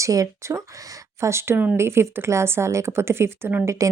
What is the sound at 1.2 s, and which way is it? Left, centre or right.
A woman's voice, right.